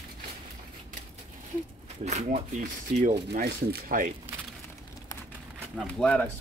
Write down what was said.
Because you want these sealed nice and tight. And I'm glad I